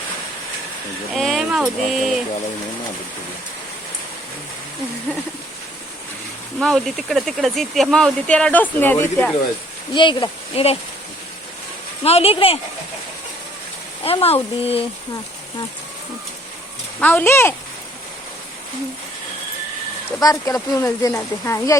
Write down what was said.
ए माऊली. माऊली तिकडं तिकडंच येते. माऊली त्याला डोसण्या देते. ये इकडे, इकडे माऊली, इकडे. ए माऊली, हा हा हा. माऊली, ते बारक्याला पिऊनच देणार ते. हा, ये.